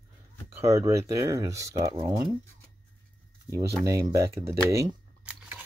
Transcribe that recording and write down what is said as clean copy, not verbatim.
Card right there is Scott Rolen. He was a name back in the day.